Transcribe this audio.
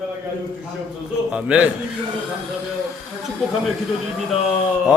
하여 주시옵소서. 아멘. 예수님 이름으로 감사하며 축복하며 기도드립니다.